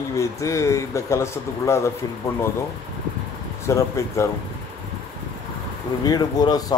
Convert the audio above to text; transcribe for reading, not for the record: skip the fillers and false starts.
வைத்து இந்த கலசத்துக்குள்ளே அதை ஃபில் பண்ணுவதும் சிறப்பை தரும். ஒரு வீடு பூரா.